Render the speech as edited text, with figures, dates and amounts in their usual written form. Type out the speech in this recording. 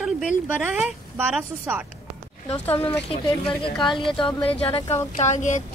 Bill बना है 1260। दोस्तों हमने मछली पेट भर के खा लिया, तो अब मेरे जाने का वक्त आ गया।